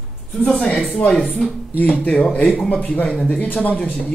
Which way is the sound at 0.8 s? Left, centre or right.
Centre.